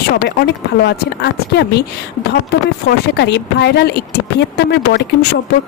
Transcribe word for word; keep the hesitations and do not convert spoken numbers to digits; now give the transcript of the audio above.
সবাই অনেক ভালো আছেন। আজকে আমি ধবধবে ফর্সাকারী ভাইরাল একটি ভিয়েতনামের বডি ক্রিম সম্পর্কে।